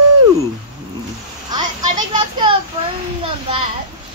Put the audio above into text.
Woo! I think that's gonna burn them back.